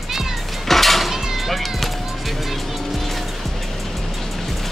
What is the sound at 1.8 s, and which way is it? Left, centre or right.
Music, centre.